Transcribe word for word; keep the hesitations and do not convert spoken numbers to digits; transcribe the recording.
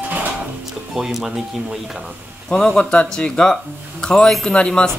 ちょっとこういうマネキンもいいかなと思って。この子たちが可愛くなります。